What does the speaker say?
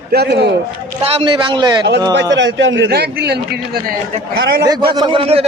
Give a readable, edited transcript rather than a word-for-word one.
তা আপনি বাংলেন। দিলেন কি জানে। দেখবো।